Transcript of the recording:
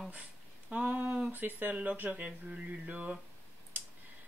Oh, c'est celle-là que j'aurais voulu là.